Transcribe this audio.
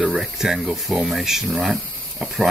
A rectangle formation, right? A